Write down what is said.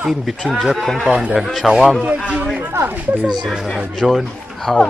In between Jack Compound and Chawama, there's John Howe.